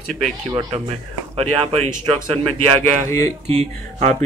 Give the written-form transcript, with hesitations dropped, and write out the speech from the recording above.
सिर्फ एक ही बटन है। और यहाँ पर इंस्ट्रक्शन में दिया गया है कि आप।